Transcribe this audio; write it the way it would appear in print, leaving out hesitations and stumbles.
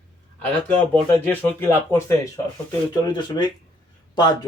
আঘাত করা বলটা যে শক্তি লাভ করছে, শক্তি হলো 40.5 জুল।